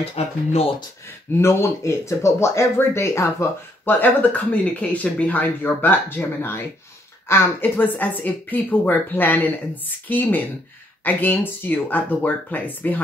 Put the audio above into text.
Have not known it. But whatever they have, whatever the communication behind your back, Gemini, it was as if people were planning and scheming against you at the workplace behind.